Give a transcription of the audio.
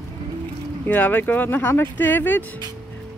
You have a go on the hammock, David?